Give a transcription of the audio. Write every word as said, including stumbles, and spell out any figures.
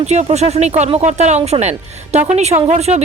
ও প্রশাসনিক কর্মকর্তারা অংশ নেন। তখনই সংঘর্ষ।